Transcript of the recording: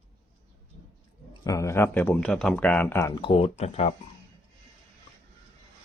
นะครับ เดี๋ยวผมจะทำการอ่านโค้ดนะครับ